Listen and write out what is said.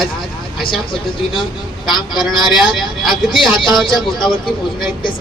अशा पद्धतीनं काम करणाऱ्या अगदी हाताच्या बोटावरती मोजण्या इतक्या.